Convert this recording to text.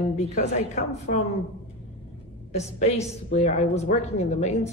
And because I come from a space where I was working in the main